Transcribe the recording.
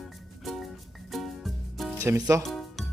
재밌어?